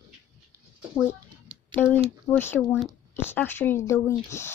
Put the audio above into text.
Wait, the real one is actually the wings.